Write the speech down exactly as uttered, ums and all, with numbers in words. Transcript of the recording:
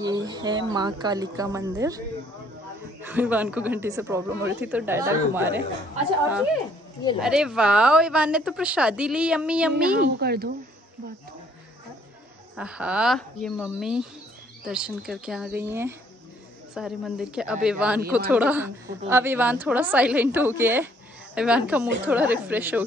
ये है माँ काली का मंदिर। इवान को घंटी से प्रॉब्लम हो रही थी तो डायडा घुमा रहे। अच्छा, हाँ। अरे वाह, इवान ने तो प्रसादी ली, यम्मी यम्मी। कर दो बात। आहा, ये मम्मी दर्शन करके आ गई हैं सारे मंदिर के। अब इवान को थोड़ा अब इवान थोड़ा साइलेंट हो गया है, इवान का मूड थोड़ा रिफ्रेश हो।